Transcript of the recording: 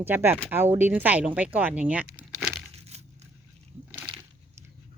จะแบบเอาดินใส่ลงไปก่อนอย่างเงี้ย